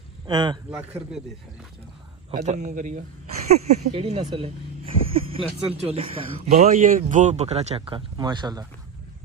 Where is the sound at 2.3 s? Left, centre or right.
Centre.